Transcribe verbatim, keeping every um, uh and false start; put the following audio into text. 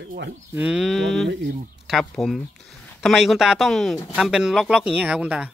อ้วน อื กลัวมัน ม ไม่อิ่ม ครับผม ทำไมคุณตาต้องทำเป็นล็อกๆอย่างเงี้ยครับคุณตา?